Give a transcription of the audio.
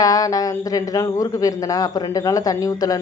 நான் வந்து 2 நாள் ஊருக்கு போயிருந்தேனா, அப்போ 2 நாளாக தண்ணி ஊற்றலை.